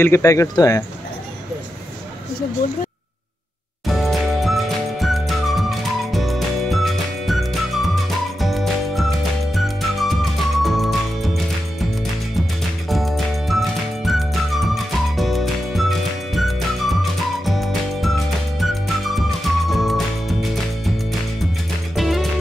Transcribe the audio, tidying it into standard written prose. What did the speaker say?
तेल के पैकेट तो हैं।